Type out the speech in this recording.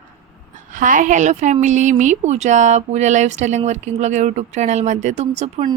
Hi hello family, मी पूजा, पूजा lifestyle working blog YouTube चॅनलमध्ये तुमचं पुन्हा.